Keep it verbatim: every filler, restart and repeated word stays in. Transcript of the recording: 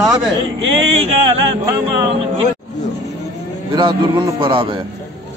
Abi. İyi gale tamam. Biraz durgunluk var abi.